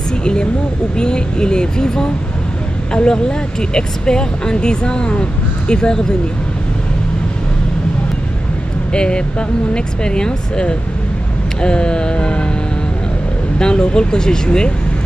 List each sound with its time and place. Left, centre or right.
0.2 s speech: left
8.9 s speech: left
13.6 s speech: left